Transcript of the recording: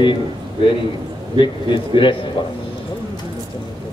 Very big disgrace for us.